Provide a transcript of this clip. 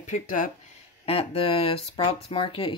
Picked up at the Sprouts Market.